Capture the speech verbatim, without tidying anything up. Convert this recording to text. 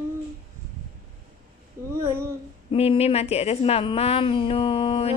Nun. Mim mim mati atas mam. Mamnun.